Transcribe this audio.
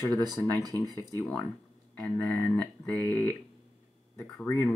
Started this in 1951, and then the Korean